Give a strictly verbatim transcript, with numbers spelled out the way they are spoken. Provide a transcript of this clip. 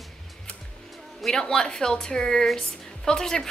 We don't want filters. Filters are